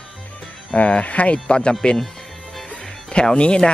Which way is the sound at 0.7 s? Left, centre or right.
Left.